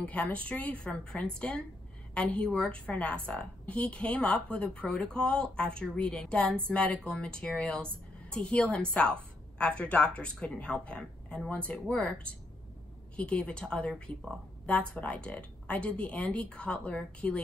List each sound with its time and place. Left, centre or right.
0.0 s speech: left